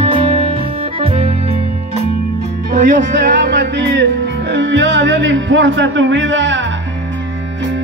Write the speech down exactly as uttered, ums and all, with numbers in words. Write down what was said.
Dios te ama a ti. Dios, a Dios le importa tu vida.